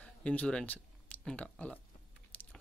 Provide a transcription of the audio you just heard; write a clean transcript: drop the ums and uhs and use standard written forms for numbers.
Insurance ఇంకా అలా.